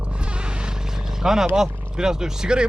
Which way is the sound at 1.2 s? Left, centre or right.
Centre.